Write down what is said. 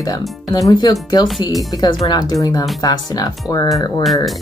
Them. And then we feel guilty because we're not doing them fast enough or